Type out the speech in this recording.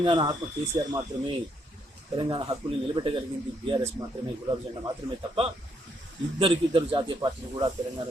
తెలంగాణ ఆత్మ కేసీఆర్ మాత్రమే, తెలంగాణ హక్కుల్ని నిలబెట్టగలిగింది బీఆర్ఎస్ మాత్రమే, గులాబీ జెండా మాత్రమే తప్ప ఇద్దరికిద్దరు జాతీయ పార్టీలు కూడా తెలంగాణ.